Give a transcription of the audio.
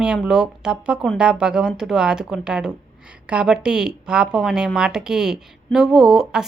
సమయంలో తప్పకుండా భగవంతుడు ఆదుకుంటాడు. కాబట్టి పాపం అనే మాటకి నువ్వు.